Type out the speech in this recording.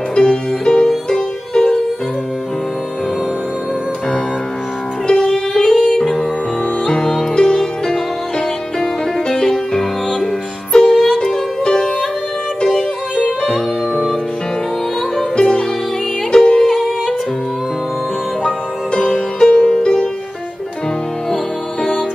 ใครหนอ คลอแอบดมแก้มหอมฝากคำหวานยั่วยอมน้อมใจ แรกชม